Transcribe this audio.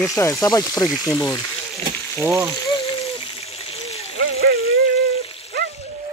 Мешает, собаки прыгать не будут. О.